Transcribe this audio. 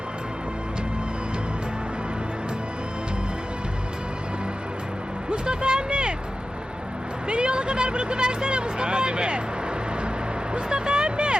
Mustafa emmi! Beni yola kadar bırakıversene Mustafa Hadi be. emmi! Mustafa emmi!